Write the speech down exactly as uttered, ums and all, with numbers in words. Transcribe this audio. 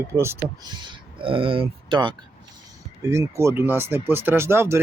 Просто. Е, так. Він код у нас не постраждав. До